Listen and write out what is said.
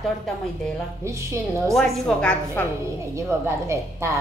Da mãe dela. Vixe, nossa O advogado Senhora, falou. Advogado retado.